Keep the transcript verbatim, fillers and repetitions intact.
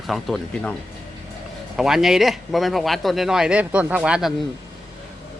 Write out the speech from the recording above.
สองต้นพี่น้อง ผักหวานใหญ่เด้บ่แม่นผักหวานต้นน้อยๆเด้ต้นผักหวานนั่น